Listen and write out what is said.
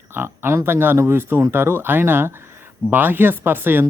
అనంతంగా అనుభవిస్తూ ఉంటారు. ఆయన బాహ్య స్పర్శ.